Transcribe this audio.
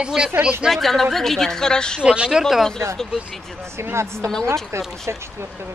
Вот, знаете, она выглядит хорошо, она не по 54-го? возрасту выглядит. 17 Она очень марта хорошая. 54.